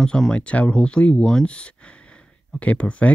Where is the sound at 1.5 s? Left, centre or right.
Left.